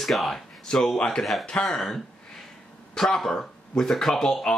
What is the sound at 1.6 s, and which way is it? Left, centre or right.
Speech, centre.